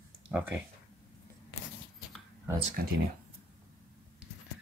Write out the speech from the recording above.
Okay, let's continue.